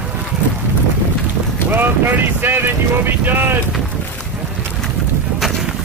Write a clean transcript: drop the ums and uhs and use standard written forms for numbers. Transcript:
12:37, you will be done.